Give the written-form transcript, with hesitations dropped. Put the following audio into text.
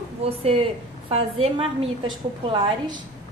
Você fazer marmitas populares.